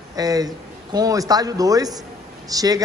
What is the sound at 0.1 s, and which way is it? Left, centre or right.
A man's voice, centre.